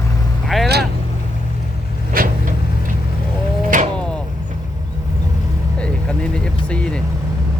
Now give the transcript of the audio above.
ไปแล้ว โอ้ เฮ้ยคันนี้นี่ FC นี่